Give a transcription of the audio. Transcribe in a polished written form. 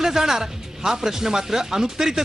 जाणार हा प्रश्न मात्र अनुत्तरित.